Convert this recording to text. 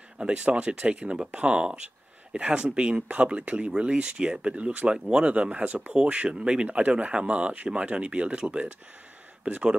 And they started taking them apart. It hasn't been publicly released yet, but it looks like one of them has a portion, maybe, I don't know how much, it might only be a little bit, but it's got a